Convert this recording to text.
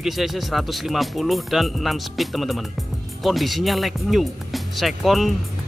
Cc 150 dan 6 speed teman-teman. Kondisinya like new, second.